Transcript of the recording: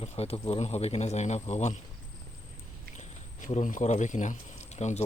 হয়তো পূরণ হবে কিনা জানি না, ভগবান পূরণ করাবে কিনা, কারণ।